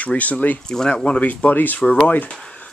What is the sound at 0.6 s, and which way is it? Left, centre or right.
Speech, centre.